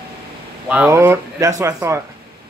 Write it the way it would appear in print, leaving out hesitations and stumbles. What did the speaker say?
Wow. Oh, that's what I thought.